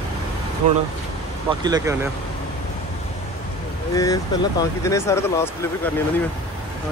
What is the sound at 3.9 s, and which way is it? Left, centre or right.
Speech, centre.